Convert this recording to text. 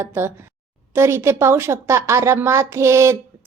तर इथे पाहू शकता, आरामात हे.